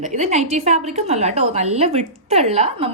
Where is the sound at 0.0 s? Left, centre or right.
Centre.